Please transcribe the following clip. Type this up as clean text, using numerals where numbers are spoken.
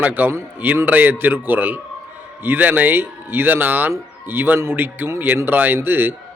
வணக்கம். இன்றைய திருக்குறள்: இதனை இதனான் இவன் முடிக்கும் என்றாய்ந்து.